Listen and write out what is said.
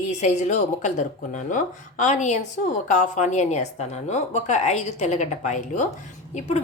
ఈ సైజులో ముక్కలు దొరుకున్నాను. ఆనియన్స్ ఒక హాఫ్ ఆనియన్ వేస్తాను, ఒక 5 తెల్లగడ్డపాయలు. ఇప్పుడు.